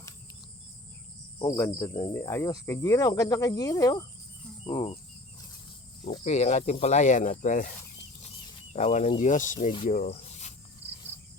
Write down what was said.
Oh, ganda na. Ayos. Kay Jire, ang ganda kay Jire, oh. Okay, ang ating palayan at awa ng Diyos, medyo.